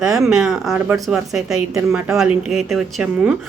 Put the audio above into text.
మా ఆడపడుచు వరుస అయితే అయిద్ది అనమాట. వాళ్ళ ఇంటికి అయితే వచ్చాము.